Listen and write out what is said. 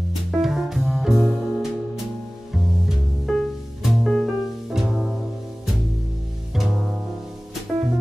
(no speech)